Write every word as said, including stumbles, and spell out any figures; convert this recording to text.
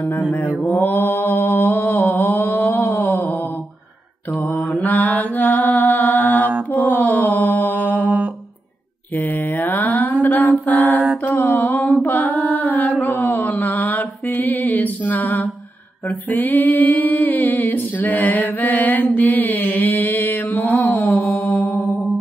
Να 'μαι εγώ τον αγαπώ και άντραν θα τον πάρω, να 'ρθεις, να 'ρθεις, λεβέντη μου.